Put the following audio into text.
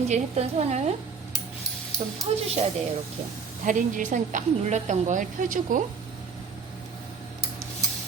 했던 선을 좀 펴주셔야 돼요. 이렇게 다림질 선 딱 눌렀던 걸 펴주고.